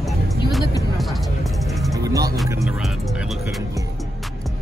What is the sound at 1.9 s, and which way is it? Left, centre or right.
Speech, centre.